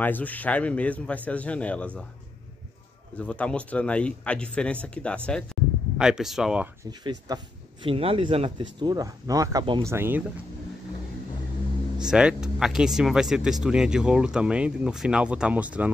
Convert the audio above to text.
Mas o charme mesmo vai ser as janelas, ó. Mas eu vou estar mostrando aí a diferença que dá, certo? Aí, pessoal, ó, a gente fez, tá finalizando a textura, ó. Não acabamos ainda, certo? Aqui em cima vai ser texturinha de rolo também. No final vou estar mostrando.